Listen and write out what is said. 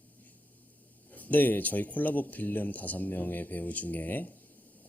네, 저희 콜라보 필름 5명의 배우 중에